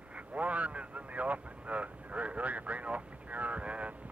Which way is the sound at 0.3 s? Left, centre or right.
Right.